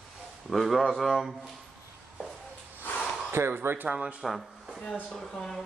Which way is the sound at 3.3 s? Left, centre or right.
Right.